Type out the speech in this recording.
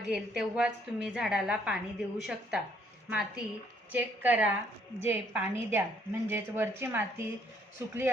लागेल तेव्हाच तुम्ही झाडाला पाणी देऊ शकता. माती चेक करा जे पाणी द्या, म्हणजेच वरची माती सुकली.